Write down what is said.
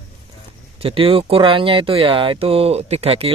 Jadi ukurannya itu ya, itu 3 kilo.